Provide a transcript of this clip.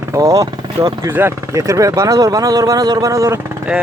Oo, çok güzel. Getir bana doğru, bana doğru, bana doğru, bana doğru.